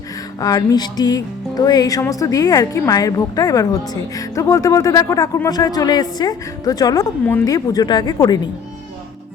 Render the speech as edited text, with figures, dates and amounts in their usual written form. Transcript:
আর মিষ্টি, তো এই সমস্ত দিয়েই আর কি মায়ের ভোগটা এবার হচ্ছে। তো বলতে বলতে দেখো ঠাকুরমশাই চলে এসছে। তো চলো মন দিয়ে পুজোটা আগে করে নিই।